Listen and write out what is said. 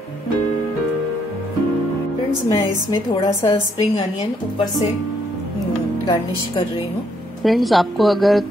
Friends, मैं इसमें थोड़ा सा स्प्रिंग अनियन ऊपर से गार्निश कर रही हूँ। फ्रेंड्स, आपको अगर